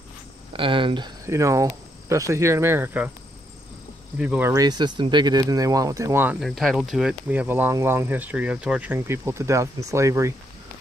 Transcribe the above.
And, you know, especially here in America, people are racist and bigoted and they want what they want and they're entitled to it. We have a long, long history of torturing people to death and slavery.